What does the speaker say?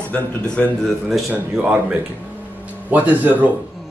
Then to defend the definition you are making. What is their role?